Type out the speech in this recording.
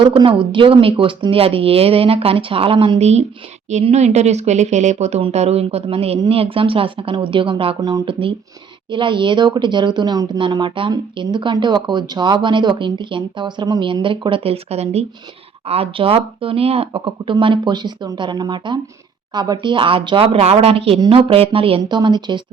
కోరుకున్న ఉద్యోగం మీకు వస్తుంది. అది ఏదైనా కానీ చాలామంది ఎన్నో ఇంటర్వ్యూస్కి వెళ్ళి ఫెయిల్ అయిపోతూ ఉంటారు. ఇంకొంతమంది ఎన్ని ఎగ్జామ్స్ రాసినా కానీ ఉద్యోగం రాకుండా ఉంటుంది. ఇలా ఏదో ఒకటి జరుగుతూనే ఉంటుందన్నమాట. ఎందుకంటే ఒక జాబ్ అనేది ఒక ఇంటికి ఎంత అవసరమో మీ అందరికీ కూడా తెలుసు కదండి. ఆ జాబ్తోనే ఒక కుటుంబాన్ని పోషిస్తూ ఉంటారన్నమాట. కాబట్టి ఆ జాబ్ రావడానికి ఎన్నో ప్రయత్నాలు ఎంతోమంది చేస్తూ.